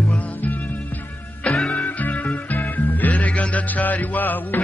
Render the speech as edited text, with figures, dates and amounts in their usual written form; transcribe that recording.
Erega ndacari wawe.